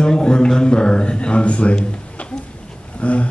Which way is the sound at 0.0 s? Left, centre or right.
Left.